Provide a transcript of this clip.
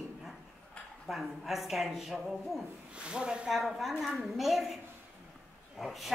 Բանում, ազգային ժողովում, որը կարողանա մեր։